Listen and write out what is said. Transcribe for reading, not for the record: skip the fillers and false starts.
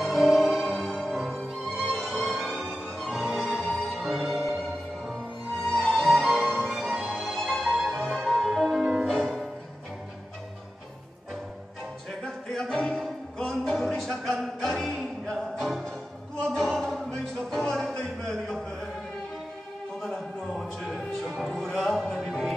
Llegaste a mí con tu risa cantarina, tu amor me hizo fuerte y me dio fe todas las noches oscuras de mi vida.